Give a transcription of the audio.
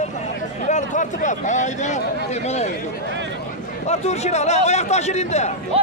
Sherali tortib ol. Hayda, mana. Tortaver Sherali, oyoqda oshir endi.